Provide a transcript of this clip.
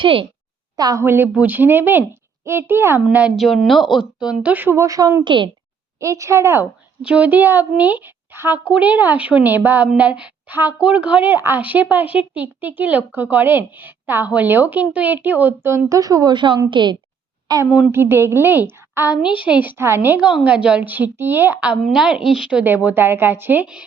তাহলে বুঝে নেবেন এটি আপনার জন্য অত্যন্ত শুভ সংকেত। এছাড়াও যদি আপনি ঠাকুরের আসনে বা আপনার ঠাকুর ঘরের আশেপাশে টিকটিকি লক্ষ্য করেন, তাহলেও কিন্তু এটি অত্যন্ত শুভ সংকেত। এমনটি দেখলেই আপনি সেই স্থানে গঙ্গা জল ছিটিয়ে আপনার ইষ্ট দেবতার কাছে।